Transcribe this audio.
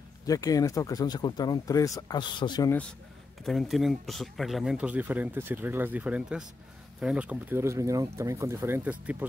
Ya que en esta ocasión se juntaron tres asociaciones que también tienen, pues, reglamentos diferentes y reglas diferentes. También los competidores vinieron también con diferentes tipos.